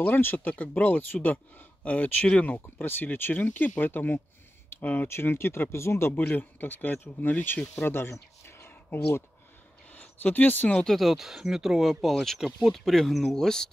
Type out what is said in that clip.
Раньше, так как брал отсюда черенок. Просили черенки, поэтому черенки трапезунда были, так сказать, в наличии в продаже. Вот. Соответственно, вот эта вот метровая палочка подпригнулась.